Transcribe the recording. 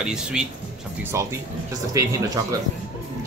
Sweet, something salty, just a faint hint of chocolate.